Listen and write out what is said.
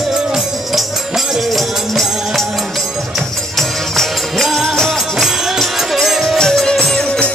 Hare Rama, Rama Rama.